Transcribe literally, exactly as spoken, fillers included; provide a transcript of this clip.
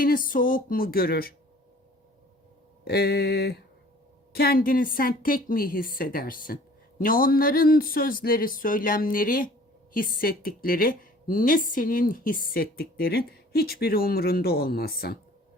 Soğuk mu görür? Ee, kendini sen tek mi hissedersin? Ne onların sözleri, söylemleri, hissettikleri, ne senin hissettiklerin hiçbiri umurunda olmasın.